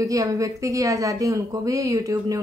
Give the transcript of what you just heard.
क्योंकि अभिव्यक्ति की आज़ादी उनको भी यूट्यूब ने।